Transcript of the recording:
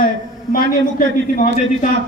माननीय मुख्य अतिथि महोदय जी का।